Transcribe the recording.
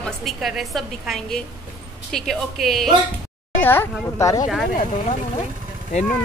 मस्ती कर रहे हैं, सब दिखाएंगे, ठीक है? ओके। उतारे।